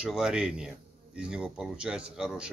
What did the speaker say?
Варенье. Из него получается хорошее.